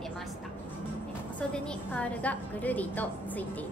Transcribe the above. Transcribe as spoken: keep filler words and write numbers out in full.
出ました。お袖にパールがぐるりとついてい